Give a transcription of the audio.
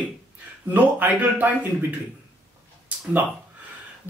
No idle time in between. Now,